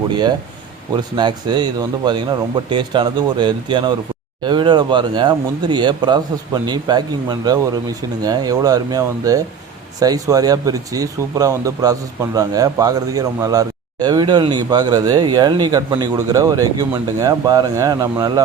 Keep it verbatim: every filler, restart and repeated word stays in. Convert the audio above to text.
கூடிய ஒரு ஸ்நாக்ஸு. இது வந்து பார்த்திங்கன்னா ரொம்ப டேஸ்ட்டானது, ஒரு ஹெல்த்தியான ஒரு ஃபுட். இந்த வீடியோவில் பாருங்கள், முந்திரியை ப்ராசஸ் பண்ணி பேக்கிங் பண்ணுற ஒரு மிஷினுங்க. எவ்வளோ அருமையாக வந்து சைஸ் வாரியாக பிரித்து சூப்பராக வந்து ப்ராசஸ் பண்ணுறாங்க. பார்க்குறதுக்கே ரொம்ப நல்லாயிருக்கு. இந்த வீடியோவில் நீங்கள் பார்க்குறது இளநீ கட் பண்ணி கொடுக்குற ஒரு எக்யூப்மெண்ட்டுங்க. பாருங்கள், நம்ம நல்லா.